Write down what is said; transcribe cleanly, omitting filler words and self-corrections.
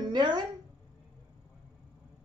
Narin.